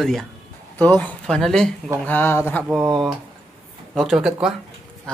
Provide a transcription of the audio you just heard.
ᱤᱫᱤᱭᱟ᱾ ᱛᱚ ᱯᱷᱟᱭᱱᱟᱞᱤ ᱜᱚᱝᱜᱷᱟ ᱫᱚ ᱱᱟᱦᱟᱜ ᱵᱚ ᱞᱚᱠ ᱪᱟᱵᱟ ᱠᱮᱫ ᱠᱚᱣᱟ᱾